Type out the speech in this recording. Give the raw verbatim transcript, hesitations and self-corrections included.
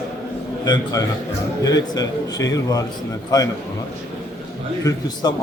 kaynaklanan, gerekse şehir valisinden kaynaklanan Türk İslam.